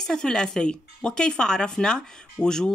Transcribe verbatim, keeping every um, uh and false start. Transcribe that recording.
ثلاثي. وكيف عرفنا وجود؟